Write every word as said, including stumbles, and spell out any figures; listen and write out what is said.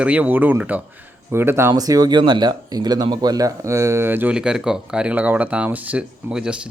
ചെറിയ വീടും ഉണ്ട് കേട്ടോ. വീട് താമസയോഗ്യമൊന്നുമല്ല, എങ്കിലും നമുക്ക് വല്ല ഏഹ്, ജോലിക്കാർക്കോ കാര്യങ്ങളൊക്കെ അവിടെ താമസിച്ച് നമുക്ക് ജസ്റ്റ്.